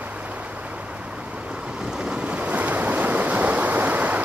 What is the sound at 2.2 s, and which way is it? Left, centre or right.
Waves, right.